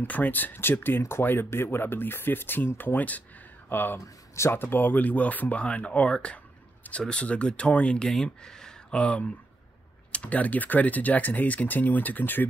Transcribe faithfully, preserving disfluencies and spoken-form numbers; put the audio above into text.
Prince chipped in quite a bit with, I believe, fifteen points. Um, shot the ball really well from behind the arc. So this was a good Taurean game. Um, got to give credit to Jaxson Hayes continuing to contribute.